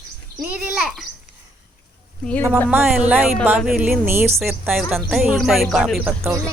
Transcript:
ನೀರಿಲ್ಲ. ನಮ್ಮಮ್ಮ ಎಲ್ಲ ಈ ಬಾವಿಲಿ ನೀರು ಸೇದ್ತಾ ಇದ್ರಂತೆ. ಈಗ ಈ ಬಾವಿ ಬತ್ತೋಗಿದೆ.